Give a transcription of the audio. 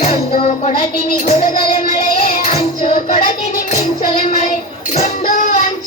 ಗುಂಡು ಕೊಡತೀನಿ ಗುಡುಗಲೆ ಮಳೆಯೇ, ಅಂಚು ಕೊಡತೀನಿ ಮಿಂಚಲೆ ಮಳೆ, ಗುಂಡು ಅಂಚು.